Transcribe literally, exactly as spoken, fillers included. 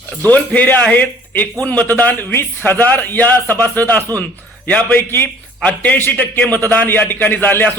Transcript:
दोन फेऱ्या आहेत. एकूण मतदान वीस हजार या सभासद असून यापैकी अठ्ठ्याऐंशी टक्के मतदान या ठिकाणी झाले असून.